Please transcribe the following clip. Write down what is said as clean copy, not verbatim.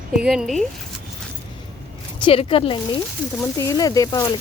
ఇగండి చెరుకర్లండి, ఇంతకుముందు తీయలేదు దీపావళికి.